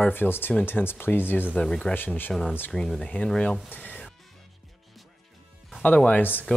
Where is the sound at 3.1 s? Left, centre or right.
Left.